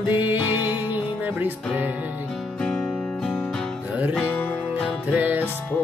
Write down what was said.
Dine blir sprek når ringen tres på.